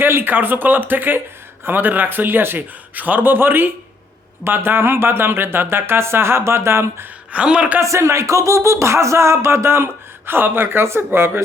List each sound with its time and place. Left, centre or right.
0.0 s a man's voice: right
7.3 s a man's voice: centre
7.8 s speech: right